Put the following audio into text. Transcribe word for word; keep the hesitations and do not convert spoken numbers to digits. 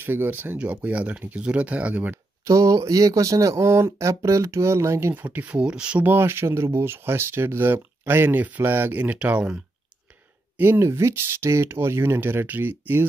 Figures हैं जो आपको याद रखने की ज़रूरत है। आगे बढ़ तो ये क्वेश्चन है, on April twelve nineteen forty four Subhash Chandra Bose hoisted the I N A flag in a town in which state or union territory is।